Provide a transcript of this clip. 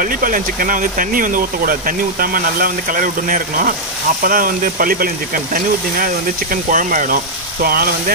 பள்ளிப்பாளையம் சிக்கன்னா வந்து தண்ணி வந்து ஊற்றக்கூடாது. தண்ணி ஊற்றாமல் நல்லா வந்து கலரி விட்டுனே இருக்கணும். அப்போ தான் வந்து பள்ளிப்பாளையம் சிக்கன். தண்ணி ஊற்றினா அது வந்து சிக்கன் குழம்பாயிடும். ஸோ அதனால் வந்து.